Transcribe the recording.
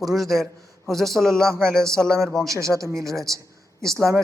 পুরুষদের হুজুর সাল্লাল্লাহু আলাইহি সাল্লামের বংশের সাথে মিল রয়েছে। ইসলামের।